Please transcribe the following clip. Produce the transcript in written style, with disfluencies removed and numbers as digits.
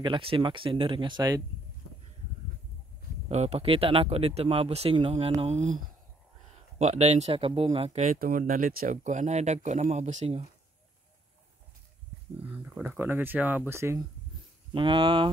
Galaxy Max ni diri nga side. Pakita nako dito mga busing no, nganong wa dayon siya kabunga kay tungod na lit siya og kuan ay dagko na mga busing oh. Dako-dako na gid siya mga busing. Mga